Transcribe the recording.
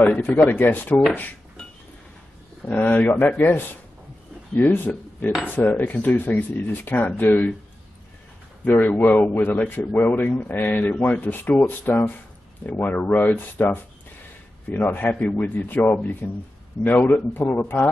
If you've got a gas torch, you've got Natgas, use it. It can do things that you just can't do very well with electric welding, and it won't distort stuff, it won't erode stuff. If you're not happy with your job, you can meld it and pull it apart.